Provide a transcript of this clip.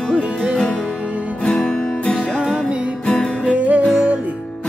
Chame por ele.